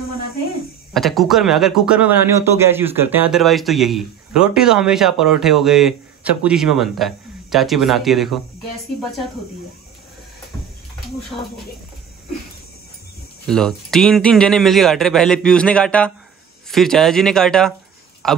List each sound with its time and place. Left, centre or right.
0.9 s speech: centre
13.5 s speech: centre